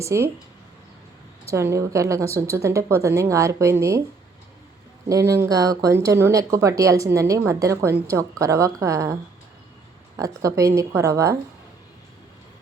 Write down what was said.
చూడండి, ఊరికే అట్లా సుంచుతుంటే పోతుంది, ఇంకా ఆరిపోయింది. నేను ఇంకా కొంచెం నూనె ఎక్కువ పట్టియాల్సిందండి. మధ్యన కొంచెం కొరవ అతుకపోయింది కొరవ.